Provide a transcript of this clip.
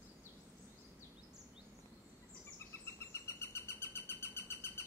(no speech)